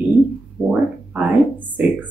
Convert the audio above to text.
3, 4, 5, 6.